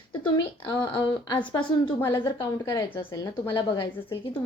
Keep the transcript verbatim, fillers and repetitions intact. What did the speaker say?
तर तुम्ही आजपासून तुम्हाला जर काउंट करायचं असेल ना, तुम्हाला बघायचं असेल की.